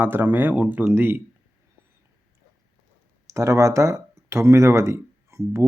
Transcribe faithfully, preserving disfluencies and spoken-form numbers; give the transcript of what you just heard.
మాత్రమే ఉంటుంది. తర్వాత తొమ్మిదవది. భూ.